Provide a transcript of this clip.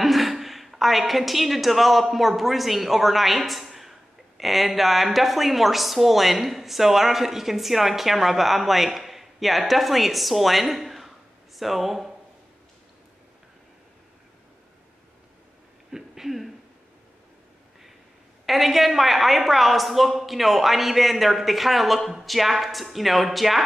I continue to develop more bruising overnight, and I'm definitely more swollen. So I don't know if you can see it on camera, but I'm like, yeah, definitely swollen. So and again, my eyebrows look, you know, uneven. They kind of look jacked, you know, jacked.